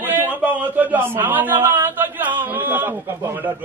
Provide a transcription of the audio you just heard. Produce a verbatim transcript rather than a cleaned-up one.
Àwọn tí wọ́n bá wọn tọ́jú àwọn màmá wọn. Àwọn tí wọ́n bá wọn tọ́jú àwọn ọmọ wọn. Ká dákun ká gbọ́ àwọn ládùúgbò.